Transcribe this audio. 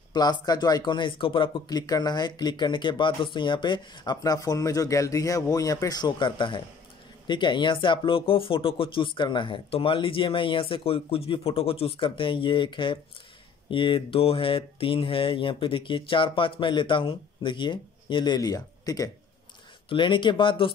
Plus का जो icon है इसके ऊपर आपको क्लिक करना है। क्लिक करने के बाद दोस्तों यहाँ पे अपना फ़ोन में जो गैलरी है वो यहाँ पे शो करता है, ठीक है। यहाँ से आप लोगों को फ़ोटो को चूज़ करना है। तो मान लीजिए मैं यहाँ से कोई कुछ भी फ़ोटो को चूज़ करते हैं, ये एक है, ये दो है, तीन है, यहाँ पे देखिए 4-5 मैं लेता हूँ। देखिए ये ले लिया, ठीक है। तो लेने के बाद दोस्तों।